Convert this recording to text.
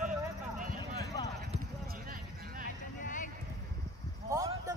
Có.